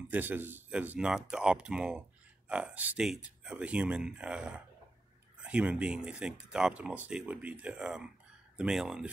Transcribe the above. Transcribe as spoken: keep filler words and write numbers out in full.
This is, is not the optimal uh, state of a human uh, human being. They think that the optimal state would be to, um, the male and the